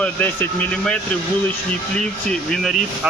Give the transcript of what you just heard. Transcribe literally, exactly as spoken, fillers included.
десять міліметрів вуличній плівці Вінорід.